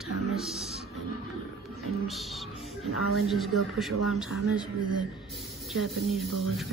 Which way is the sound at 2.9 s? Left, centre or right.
Left.